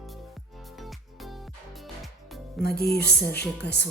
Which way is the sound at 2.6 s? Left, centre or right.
Left.